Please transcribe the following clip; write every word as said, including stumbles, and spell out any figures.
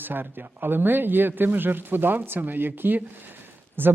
Але ми є тими жертводавцями, які